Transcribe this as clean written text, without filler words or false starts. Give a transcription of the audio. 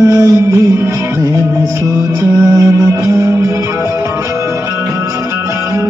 आएंगे मैंने सोचा न था।